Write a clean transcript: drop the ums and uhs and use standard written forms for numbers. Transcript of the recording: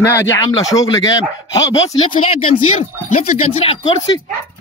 دي عامله شغل جامد. بص لف بقى الجنزير، لف الجنزير على الكرسي.